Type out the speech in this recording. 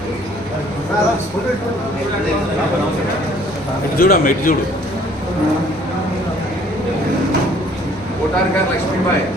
ఇటు చూడమ్మా, ఇటు చూడు. కోటార్కర్ లక్ష్మీబాయి.